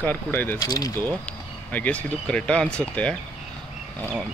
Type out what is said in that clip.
Car ಕೂಡ ಇದೆ ಝೂಮ್ದು. I guess ಇದು ಕ್ರೆಟಾ ಅನಿಸುತ್ತೆ.